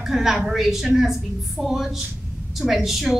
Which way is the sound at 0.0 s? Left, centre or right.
Centre.